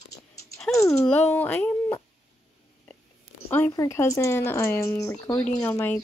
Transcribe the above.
Hello, I'm her cousin. I am recording on my